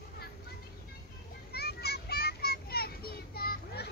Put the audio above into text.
Tata, pleacă, fetiță!